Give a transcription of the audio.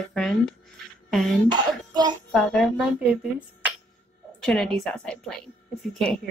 Boyfriend and father of my babies. Trinity's outside playing, if you can't hear.